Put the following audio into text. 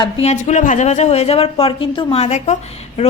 পেঁয়াজগুলো ভাজা ভাজা হয়ে যাওয়ার পর কিন্তু মা দেখো।